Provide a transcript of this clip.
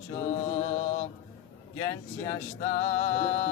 Çok genç yaşta.